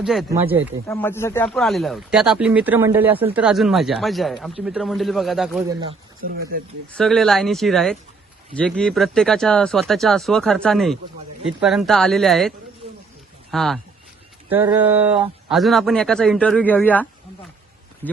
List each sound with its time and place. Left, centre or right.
0.0 s speech: centre
0.9 s speech: centre
6.2 s speech: right
6.9 s speech: centre